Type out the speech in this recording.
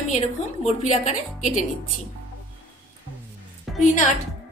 আমি এরকম বরফির আকারে কেটে নিচ্ছি। পিনাট।